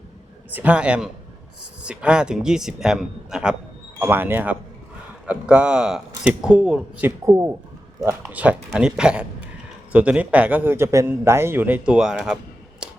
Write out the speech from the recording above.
15 แอมป์15ถึง20 แอมป์นะครับ ประมาณเนี้ยครับ แล้วก็ 10 คู่ 10 คู่ไม่ใช่ อันนี้ 8 ส่วนตัวนี้ 8 ก็คือจะเป็นไดอยู่ในตัวนะครับ